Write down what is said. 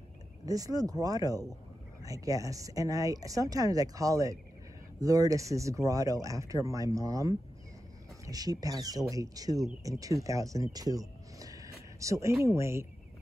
This little grotto, I guess. And sometimes I call it Lourdes's Grotto after my mom. She passed away too in 2002. So anyway,